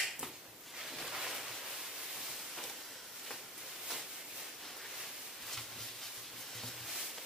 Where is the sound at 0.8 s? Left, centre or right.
Centre.